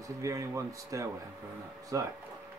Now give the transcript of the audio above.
This is the only one stairway I'm going up. So.